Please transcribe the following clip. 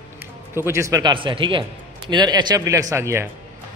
तो कुछ इस प्रकार से है, ठीक है। इधर HF deluxe आ गया है।